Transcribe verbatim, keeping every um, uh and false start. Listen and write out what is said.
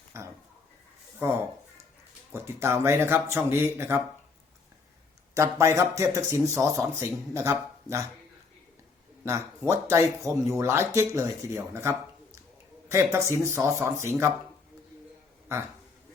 อ่า ก็ กดติดตามไว้นะครับ ช่องนี้นะครับ จัดไปครับเทพทักษิณสอสอนสิงห์นะครับนะ นะหัวใจคมอยู่หลายกิ๊กเลยทีเดียวนะครับ เทพทักษิณสอสอนสิงห์ครับ อ่ะ